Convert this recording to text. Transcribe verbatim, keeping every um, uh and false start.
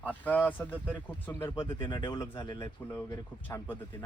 आता सध्या तरी खूप सुंदर पद्धतीनं डेव्हलप झालेलं आहे, फुलं वगैरे खूप छान पद्धतीनं.